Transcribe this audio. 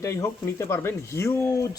হোক নিতে পারবেন। হিউজ।